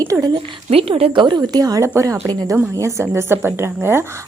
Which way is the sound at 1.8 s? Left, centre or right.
Right.